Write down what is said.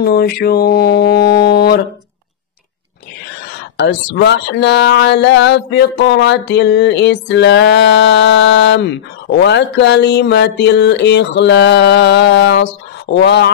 النشور. أصبحنا على فطرة الإسلام وكلمة الإخلاص.